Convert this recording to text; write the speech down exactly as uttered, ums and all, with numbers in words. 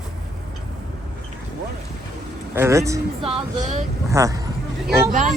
Evet. Ürünümüzü aldık. Heh. Ben.